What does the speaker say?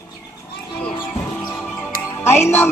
ஐந்தாம்.